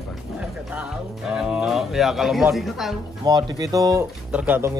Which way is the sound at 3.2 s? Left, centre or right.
Centre.